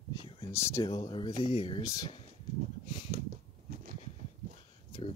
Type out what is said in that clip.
You instill over the years through.